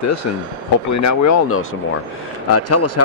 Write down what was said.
This, and hopefully now we all know some more. Tell us how.